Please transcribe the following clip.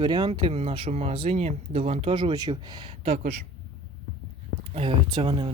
Варіанти в нашому магазині довантажувачів. Також це вони.